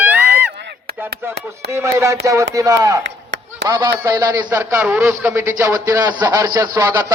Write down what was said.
त्यांचं कुस्ती मैदानच्या वतीनं, बाबा सैलानी सरकार उरुस कमिटीच्या वतीनं सहर्ष स्वागत.